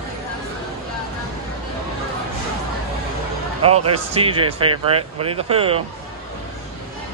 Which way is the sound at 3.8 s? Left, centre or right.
Centre.